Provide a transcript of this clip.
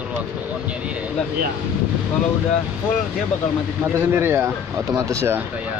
Waktu onnya dia ya. Iya. Kalau udah full dia bakal mati sendiri. Mati sendiri ya, otomatis ya. Kayak.